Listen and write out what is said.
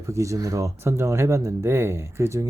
기준으로 선정을 해봤는데 그 중에